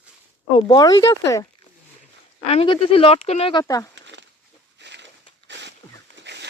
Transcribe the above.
ও বড়ই গাছে, আমি করতেছি লটকনের কথা।